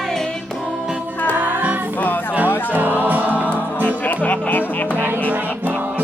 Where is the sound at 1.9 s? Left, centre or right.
Left.